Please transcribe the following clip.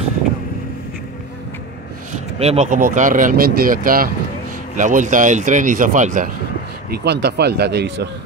Vemos como acá realmente de acá la vuelta del tren hizo falta. Y cuánta falta que hizo.